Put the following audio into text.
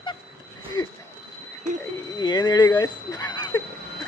ಏನು ಹೇಳಿ ಗಾಯ್ಸ್?